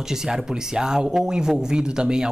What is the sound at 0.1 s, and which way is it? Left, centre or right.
Speech, centre.